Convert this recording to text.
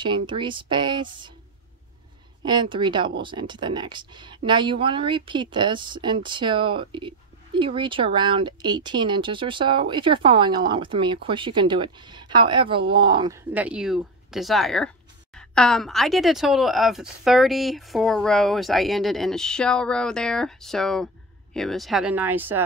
Chain 3 space and 3 doubles into the next. Now you want to repeat this until you reach around 18 inches or so. If you're following along with me, of course you can do it however long that you desire. I did a total of 34 rows. I ended in a shell row there, so it was had a nice